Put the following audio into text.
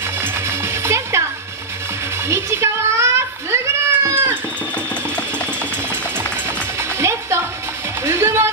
センター市川卓。レフト鵜久森。